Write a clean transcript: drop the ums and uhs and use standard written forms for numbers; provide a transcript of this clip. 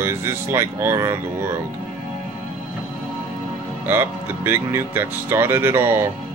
Is this like all around the world? Up, the big nuke that started it all.